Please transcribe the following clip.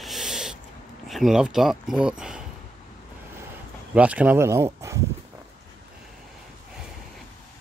Just gonna have that, but rat can have it now.